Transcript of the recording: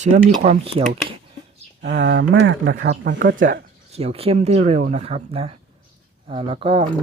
เชื้อมีความเขียว มากนะครับ มันก็จะเขียวเข้มได้เร็วนะครับนะ แล้วก็